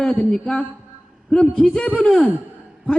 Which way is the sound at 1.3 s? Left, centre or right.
Centre.